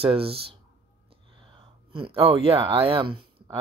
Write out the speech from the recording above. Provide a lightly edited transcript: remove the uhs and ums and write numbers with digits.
Says, "Oh yeah, I am.